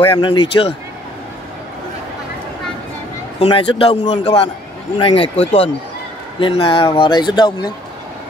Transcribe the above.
Em đang đi chưa? Hôm nay rất đông luôn các bạn ạ. Hôm nay ngày cuối tuần nên là vào đây rất đông nhé.